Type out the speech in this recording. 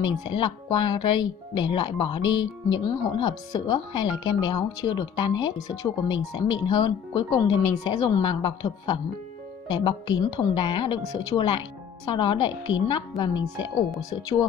Mình sẽ lọc qua rây để loại bỏ đi những hỗn hợp sữa hay là kem béo chưa được tan hết thì sữa chua của mình sẽ mịn hơn. Cuối cùng thì mình sẽ dùng màng bọc thực phẩm để bọc kín thùng đá đựng sữa chua lại. Sau đó đậy kín nắp và mình sẽ ủ sữa chua.